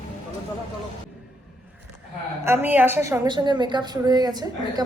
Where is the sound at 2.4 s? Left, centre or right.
Centre.